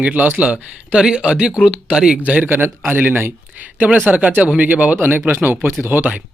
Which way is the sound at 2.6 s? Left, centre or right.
Right.